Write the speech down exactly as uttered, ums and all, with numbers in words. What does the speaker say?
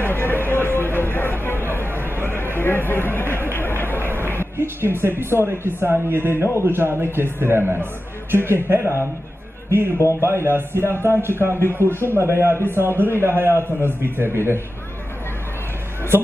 Hiç kimse bir sonraki saniyede ne olacağını kestiremez. Çünkü her an bir bombayla, silahtan çıkan bir kurşunla veya bir saldırıyla hayatınız bitebilir.